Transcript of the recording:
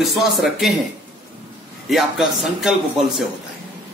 विश्वास रखे हैं, ये आपका संकल्प बल से होता है।